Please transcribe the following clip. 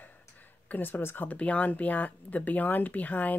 Goodness, what it was called? The Beyond Behind.